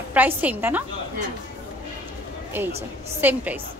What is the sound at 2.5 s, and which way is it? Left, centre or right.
A woman's voice, centre.